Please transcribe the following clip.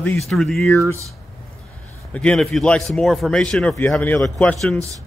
These through the years. Again, if you'd like some more information or if you have any other questions,